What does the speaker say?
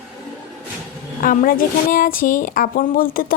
আমরা যেখানে আছি আপন বলতে তো।